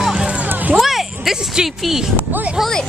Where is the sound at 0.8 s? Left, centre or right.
Centre.